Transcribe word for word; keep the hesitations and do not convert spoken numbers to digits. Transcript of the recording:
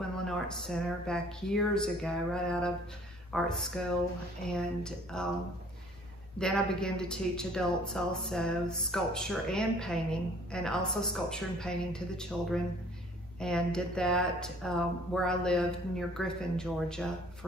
Quinlan Arts Center back years ago, right out of art school. And um, then I began to teach adults also sculpture and painting, and also sculpture and painting to the children, and did that um, where I lived near Griffin, Georgia, for